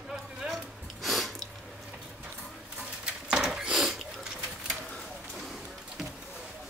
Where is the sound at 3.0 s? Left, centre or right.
Centre.